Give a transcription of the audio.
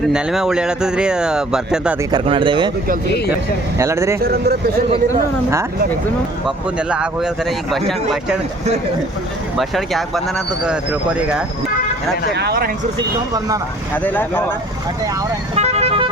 ನೆಲಮೆ ಉಳ್ಳಿ ಹೇಳತ್ತದ್ರಿ, ಬರ್ತೆ ಅಂತ ಅದಕ್ಕೆ ಕರ್ಕೊಂಡು ನಡ್ದೇವಿ. ಎಲ್ಲ ನಡ್ದ್ರಿ? ಹಾಂ, ಪಪ್ಪಂದೆಲ್ಲ ಆಗ ಹೋಗ್ಯದ ಖರೆ. ಈಗ ಬಸ್ ಸ್ಟ್ಯಾಂಡ್ಗೆ ಯಾಕೆ ಬಂದಾನ ಅಂತ ತಿಳ್ಕೊರಿ ಈಗ. ಅದೇ ಇಲ್ಲ.